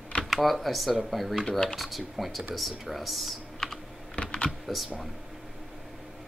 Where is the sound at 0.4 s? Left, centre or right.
Centre.